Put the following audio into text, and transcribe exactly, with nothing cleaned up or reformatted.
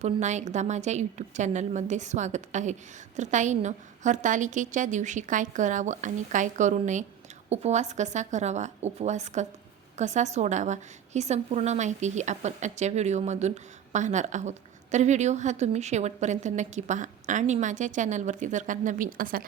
पुन्हा एकदा माझ्या यूट्यूब चॅनलमध्ये स्वागत आहे. तर ताईंनो, हरतालिकेच्या दिवशी काय करावं आणि काय करू नये, उपवास कसा करावा, उपवास क कसा सोडावा ही संपूर्ण माहिती ही आपण आजच्या व्हिडिओमधून पाहणार आहोत. तर व्हिडिओ हा तुम्ही शेवटपर्यंत नक्की पहा आणि माझ्या चॅनलवरती जर का नवीन असाल.